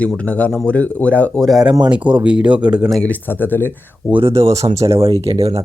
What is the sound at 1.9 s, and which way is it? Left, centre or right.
Speech, centre.